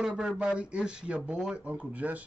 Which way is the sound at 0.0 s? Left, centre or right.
Centre.